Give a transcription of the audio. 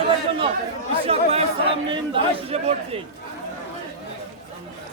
জন্য ইশরাক ভাইয়ের সালাম নিন, ধানের শীষে ভোট দিন।